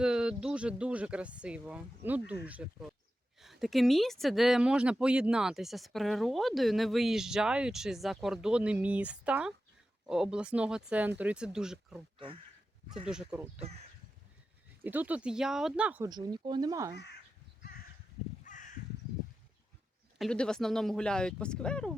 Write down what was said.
Дуже-дуже красиво. Ну, дуже просто. Таке місце, де можна поєднатися з природою, не виїжджаючи за кордони міста, обласного центру. І це дуже круто. Це дуже круто. І тут от я одна ходжу, нікого немає. Люди в основному гуляють по скверу.